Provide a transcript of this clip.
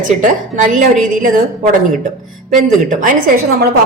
വെച്ചിട്ട് നല്ല രീതിയിൽ അത് ഉടഞ്ഞു കിട്ടും, വെന്ത് കിട്ടും. അതിനുശേഷം നമ്മൾ